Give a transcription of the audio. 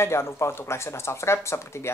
Jangan lupa untuk like dan subscribe seperti biasa.